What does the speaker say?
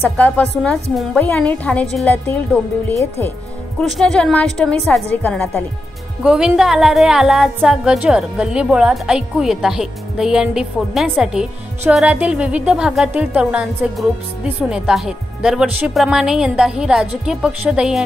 सकाळपासूनच मुंबई आणि ठाणे जिल्ह्यातील डोंबिवली येथे कृष्ण जन्माष्टमी साजरी करण्यात आली. गोविंद आला रे आलाचा गजर गल्लीबोळात ऐकू येत आहे. दहीहंडी फोडण्यासाठी शहरातील विविध भागातील तरुणांचे ग्रुप्स दिसून येत आहेत. दरवर्षीप्रमाणे यंदाही राजकीय पक्ष दहीहंडी.